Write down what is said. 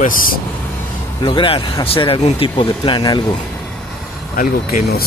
Pues lograr hacer algún tipo de plan, algo que nos